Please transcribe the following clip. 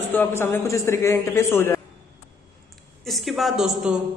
दोस्तों आपके सामने कुछ इस तरीके का इंटरफेस हो जाए। इसके बाद दोस्तों।